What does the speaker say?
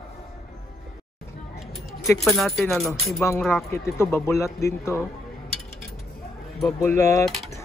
Check pa natin ano, ibang racket. Ito, Babolat din to. Babolat.